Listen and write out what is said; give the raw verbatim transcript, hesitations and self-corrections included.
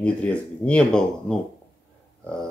Нетрезвый не был, ну,